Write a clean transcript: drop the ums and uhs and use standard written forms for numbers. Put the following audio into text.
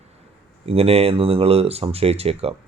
ഇങ്ങനെ എന്ന് നിങ്ങൾ സംശയിച്ചേക്കാം.